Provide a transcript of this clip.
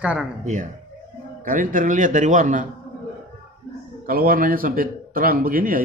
Sekarang. Iya. Karena ini terlihat dari warna. Kalau warnanya sampai terang begini ya.